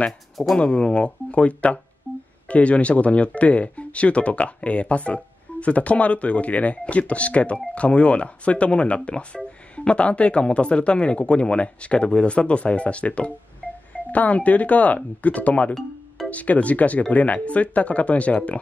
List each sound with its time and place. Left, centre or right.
0.6 s speech: left
13.6 s wind chime: left
13.9 s speech: left